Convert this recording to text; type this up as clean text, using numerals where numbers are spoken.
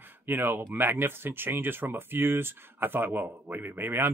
You know, magnificent changes from a fuse. I thought, well, maybe I'm